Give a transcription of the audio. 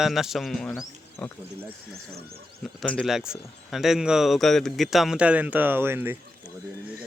నష్టం అన్న? 20 lakhs నష్టం ఉంటుంది. 20 lakhs అంటే ఇంకో ఒక గిత్త అమ్మితే అది ఎంత పోయింది? ఒకటి 8.